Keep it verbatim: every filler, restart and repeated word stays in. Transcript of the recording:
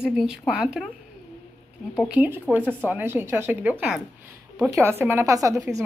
E vinte e quatro. Um pouquinho de coisa só, né, gente? Eu achei que deu caro. Porque, ó, semana passada eu fiz